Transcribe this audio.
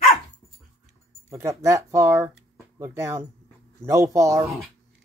Look up that far. Look down no far.